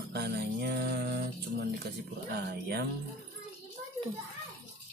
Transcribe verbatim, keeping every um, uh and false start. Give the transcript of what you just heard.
Makanannya cuma dikasih pur ayam. Tuh.